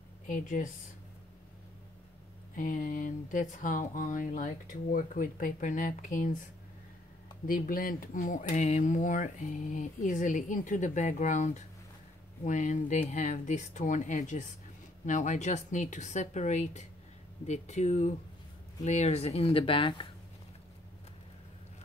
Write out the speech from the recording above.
Edges, and that's how I like to work with paper napkins. They blend more easily into the background when they have these torn edges. Now I just need to separate the two layers in the back.